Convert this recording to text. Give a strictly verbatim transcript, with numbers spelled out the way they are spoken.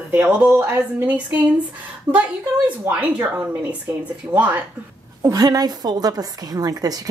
Available as mini skeins, but you can always wind your own mini skeins if you want. When I fold up a skein like this, you can